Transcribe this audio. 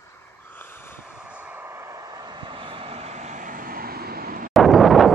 (no speech)